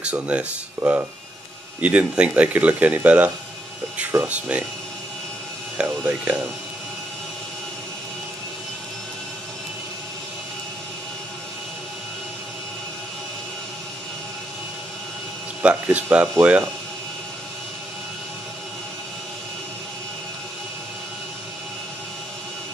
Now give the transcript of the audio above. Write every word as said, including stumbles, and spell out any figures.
On this, well, you didn't think they could look any better, but trust me, hell they can. Let's back this bad boy up.